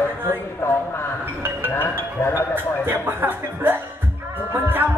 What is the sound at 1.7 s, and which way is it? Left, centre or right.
Speech, left.